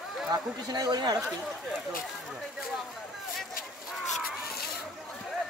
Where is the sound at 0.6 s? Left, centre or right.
Right.